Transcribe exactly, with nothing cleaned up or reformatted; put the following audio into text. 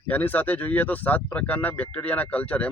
એની સાથે જોઈએ તો સાત પ્રકારના બેક્ટેરિયાના કલ્ચર.